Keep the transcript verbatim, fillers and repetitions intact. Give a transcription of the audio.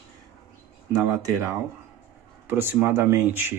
Na lateral, aproximadamente.